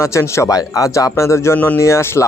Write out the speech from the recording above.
আছেন সবাই? আজ আপনাদের জন্য নিয়ে আসলাম।